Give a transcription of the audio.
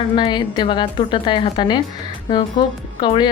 नाही ते बघा तुटत आहे हाताने, खूप कवळी.